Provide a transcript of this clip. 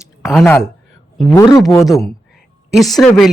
ஆனால் ஒருபோதும் இஸ்ரவேல்.